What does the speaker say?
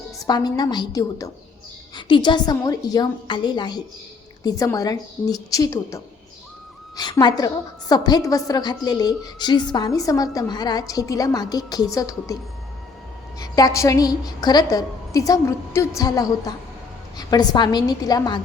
स्वामींना माहिती होतं, तिच्यासमोर यम आलेला आहे, तिचं मरण निश्चित होतं. मात्र सफेद वस्त्र घातलेले श्री स्वामी समर्थ महाराज हे तिला मागे खेचत होते. त्या क्षणी खरं तर तिचा मृत्यूच झाला होता, पण स्वामींनी तिला मागे.